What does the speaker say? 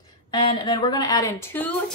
And then we're gonna add in 2